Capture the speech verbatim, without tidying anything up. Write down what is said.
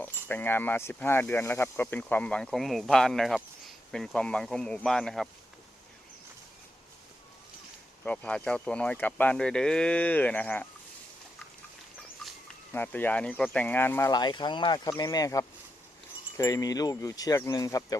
แต่งงานมา สิบห้า เดือนแล้วครับ ก็เป็นความหวังของหมู่บ้านนะครับ เป็นความหวังของหมู่บ้านนะครับ ก็พาเจ้าตัวน้อยกลับบ้านด้วยเด้อนะฮะ นาตยานี้ก็แต่งงานมาหลายครั้งมากครับแม่ๆครับ เคยมีลูกอยู่เชือกหนึ่งครับแต่